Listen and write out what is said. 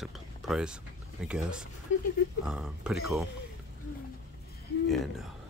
Price, I guess. Pretty cool. And